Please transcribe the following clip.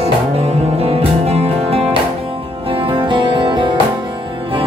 Summer.